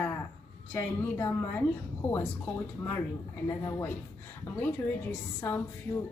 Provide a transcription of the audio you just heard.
Kyanida man who was caught marrying another wife. I'm going to read you some few